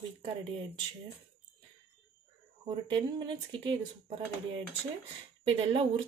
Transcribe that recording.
குயிக்காக ரெடி ஆயிடுச்சு. ஒரு 10 மினிட்ஸ் கிட்டே இது சூப்பராக ரெடி ஆயிடுச்சு. இப்போ இதெல்லாம் உரிச்சு.